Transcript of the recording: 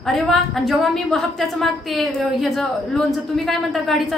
अरे वा. आणि जेव्हा मी हप्त्याचं मागते, ह्याचं लोनचं, तुम्ही काय म्हणता? गाडीचा.